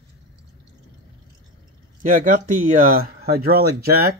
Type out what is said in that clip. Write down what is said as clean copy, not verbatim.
Yeah, I got the hydraulic jack.